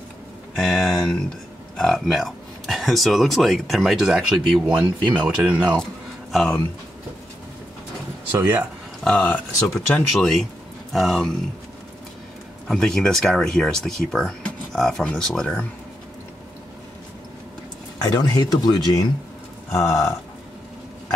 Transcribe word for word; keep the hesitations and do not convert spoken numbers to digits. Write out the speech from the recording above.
And uh, male. So it looks like there might just actually be one female, which I didn't know. Um, so yeah, uh, so potentially, um, I'm thinking this guy right here is the keeper uh, from this litter. I don't hate the blue gene. Uh,